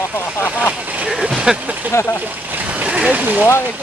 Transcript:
你我。